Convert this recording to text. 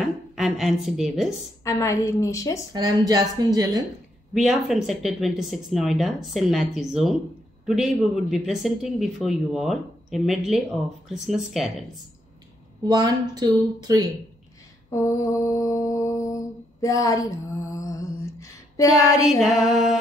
I'm Ancy Davis. I'm Miley Ignatius. And I'm Jasmine Jelen. We are from Sector 26 Noida, St. Matthew Zone. Today we would be presenting before you all a medley of Christmas carols. 1, 2, 3. Oh, pyari raat, pyari raat.